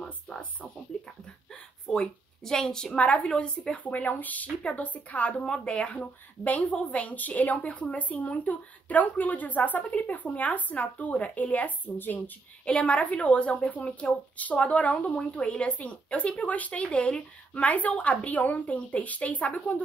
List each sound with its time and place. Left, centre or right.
0.9 s a woman's voice: centre; by 12.2 s left
12.6 s a woman's voice: left